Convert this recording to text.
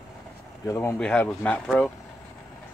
The other one we had was Mat Pro.